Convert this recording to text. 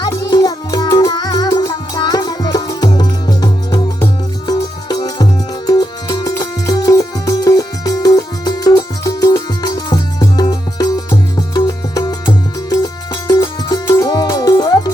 હાજી રમ્યા રામ લંકા નગરી જઈએ.